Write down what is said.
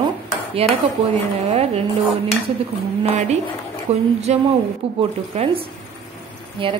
இறக்க போகிறதுனால 2 நிமிஷத்துக்கு முன்னாடி கொஞ்சமாக உப்பு போட்டு ஃப்ரெண்ட்ஸ்.